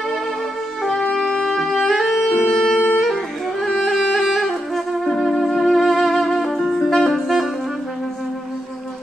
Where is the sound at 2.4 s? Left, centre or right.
Centre.